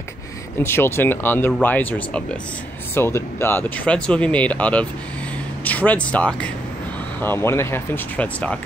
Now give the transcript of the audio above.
And Chilton on the risers of this. So the treads will be made out of tread stock, 1.5 inch tread stock.